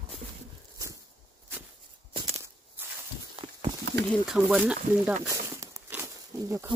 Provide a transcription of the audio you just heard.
มันเห็นข้างบนละหนึ่งดอก อยู่ข้าง